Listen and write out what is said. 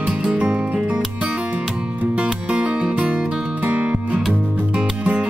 (no speech)